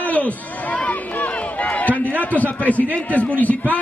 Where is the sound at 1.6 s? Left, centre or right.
Left.